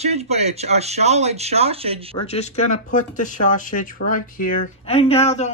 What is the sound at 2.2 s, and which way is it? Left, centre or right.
Speech, centre.